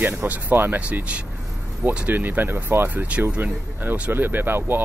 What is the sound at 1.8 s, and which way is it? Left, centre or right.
Speech, right.